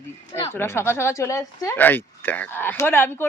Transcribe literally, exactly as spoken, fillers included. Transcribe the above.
তোরা সকাল সকাল চলে এসছে। এই দেখ। এখন আমি।